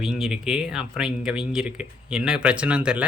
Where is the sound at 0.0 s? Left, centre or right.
Centre.